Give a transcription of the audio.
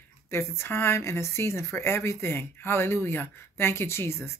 There's a time and a season for everything. Hallelujah. Thank you, Jesus.